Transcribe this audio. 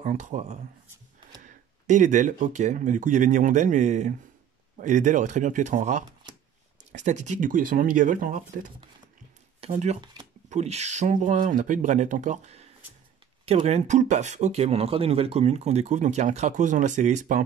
1, 3. Et les Dell, ok. Mais du coup, il y avait Nirondelle, mais. Et les Dell auraient très bien pu être en rare. Statistique, du coup, il y a sûrement Migavolt en rare, peut-être. Dur, Polichombre, on n'a pas eu de Branette encore. Cabrion, Poulpaf, ok, bon, on a encore des nouvelles communes qu'on découvre. Donc il y a un Krakos dans la série, c'est pas un